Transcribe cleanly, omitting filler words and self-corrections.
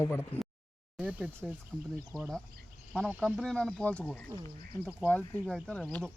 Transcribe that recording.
పడుతుంది. ఏ pesticides company కూడా మనం కంపెనీని పోల్చకూడదు, ఇంత క్వాలిటీగా అయితే ఇవ్వదు.